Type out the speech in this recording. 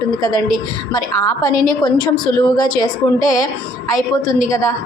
కదండి. మరి ఆ పనిని కొంచెం సులువుగా చేసుకుంటే అయిపోతుంది కదా.